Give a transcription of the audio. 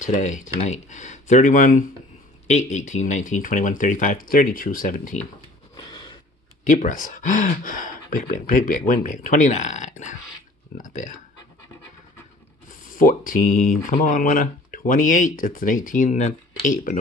Today, tonight. 31, 8, 18, 19, 21, 35, 32, 17. Deep breaths. Big, big, big, big, win big. 29. Not there. 14. Come on, winner. 28. It's an 18 and an 8, but no.